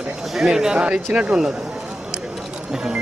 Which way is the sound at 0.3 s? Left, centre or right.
Centre.